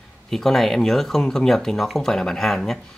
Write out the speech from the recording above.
Thì con này em nhớ không không nhầm thì nó không phải là bản Hàn nhé.